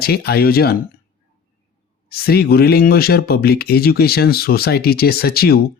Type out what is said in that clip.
आयोजन Shri गुरुलिंगेश्वर public education सोसायटीचे सचिव.